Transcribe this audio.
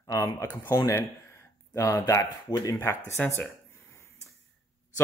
a component that would impact the sensor. So